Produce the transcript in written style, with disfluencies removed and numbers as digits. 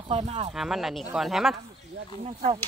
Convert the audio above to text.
ค่อยมาเอา หามันอันนี้ก่อน ให้มัน มันเศร้า